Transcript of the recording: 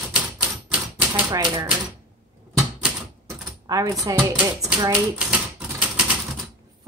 typewriter. I would say it's great.